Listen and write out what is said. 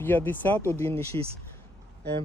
50, 1,6.